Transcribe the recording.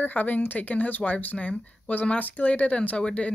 Having taken his wife's name, was emasculated and so